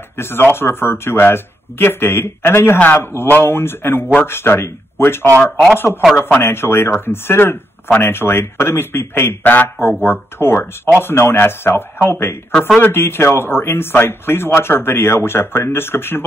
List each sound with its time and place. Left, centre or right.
0.2 s speech: left
6.1 s speech: left
6.4 s speech: left
10.4 s speech: left